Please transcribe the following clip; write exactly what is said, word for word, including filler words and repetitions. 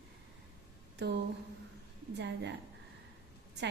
তো যা যা।